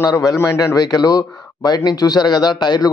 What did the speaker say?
Well maintain vehicle. బయట నుంచి చూసారు కదా, టైర్లు.